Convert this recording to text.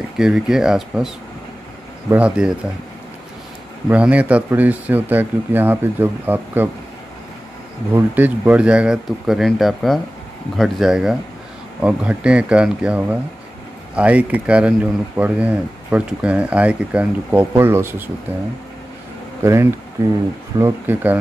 kV के आसपास बढ़ा दिया जाता है। बढ़ाने का तात्पर्य इससे होता है क्योंकि यहाँ पे जब आपका वोल्टेज बढ़ जाएगा तो करंट आपका घट जाएगा, और घटने के कारण क्या होगा, आई के कारण जो हम लोग पढ़ चुके हैं, आई के कारण जो कॉपर लॉसेस होते हैं, करंट के फ्लो के कारण।